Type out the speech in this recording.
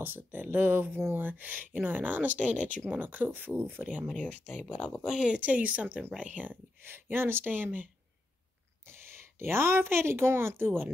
Of their loved one, you know, and I understand that you want to cook food for them and everything, but I will go ahead and tell you something right here. You understand me? They already going through a